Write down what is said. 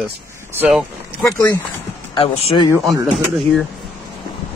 So quickly, I will show you under the hood here.